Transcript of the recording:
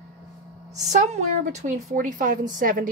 Somewhere between 45 and 70.